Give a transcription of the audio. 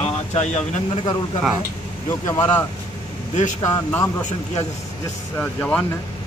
अच्छा, ये अभिनंदन का रोल कर रहे हैं, जो कि हमारा देश का नाम रोशन किया जिस जवान ने।